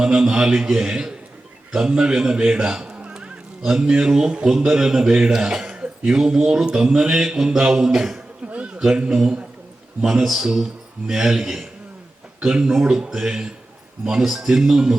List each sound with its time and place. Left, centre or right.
0.0 s a man's voice: centre
5.8 s a sound: right
6.1 s speech: centre
6.7 s mantra: centre
6.9 s speech: centre
8.4 s a sound: right
8.8 s speech: centre